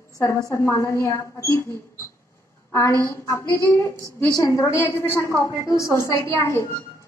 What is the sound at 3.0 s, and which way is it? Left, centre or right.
A woman's voice, left.